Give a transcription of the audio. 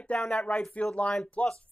Down that right field line, plus